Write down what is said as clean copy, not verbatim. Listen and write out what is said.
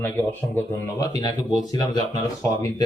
আপনাকে অসংখ্য ধন্যবাদ। ইনাকে বলছিলাম যে আপনারা সয়াবিন তেল।